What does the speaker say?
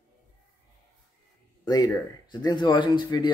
Later. So thanks for watching this video.